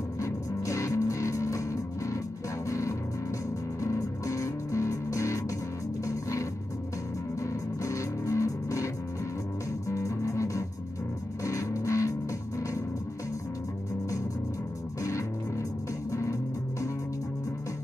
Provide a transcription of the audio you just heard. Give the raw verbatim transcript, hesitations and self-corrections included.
(no speech)